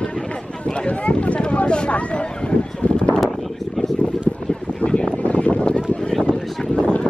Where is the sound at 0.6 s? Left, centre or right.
Left.